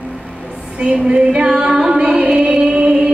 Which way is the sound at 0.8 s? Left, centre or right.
Right.